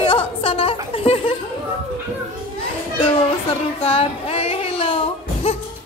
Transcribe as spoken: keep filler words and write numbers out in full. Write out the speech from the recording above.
Ayo sana. Tuh seru kan? Eh, hello.